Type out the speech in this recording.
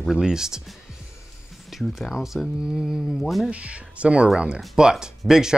Released 2001-ish, somewhere around there. But big shout